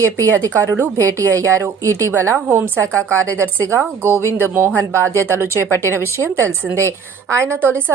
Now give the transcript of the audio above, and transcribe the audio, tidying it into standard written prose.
AP అధికారులు భేటీ అయ్యారు. ఇటీవల హోంశాఖ కార్యదర్శిగా గోవింద్ మోహన్ బాధ్యతలు చేపట్టిన విషయం తెలిసిందే. ఆయన తొలిసారి.